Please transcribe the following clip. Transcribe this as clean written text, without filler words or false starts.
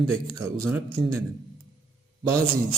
Dakika uzanıp dinlenin. Bazı.